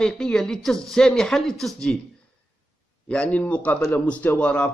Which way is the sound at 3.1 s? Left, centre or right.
Centre.